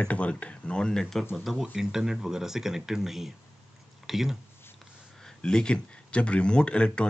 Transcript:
नेटवर्क्ड है। Non network मतलब वो इंटरनेट वगैरह से कनेक्टेड नहीं है, ठीक है ना। लेकिन जब रिमोट इलेक्ट्रॉनिक